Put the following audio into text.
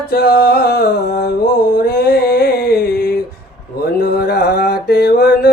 ચવો રે, વન રાતે વન.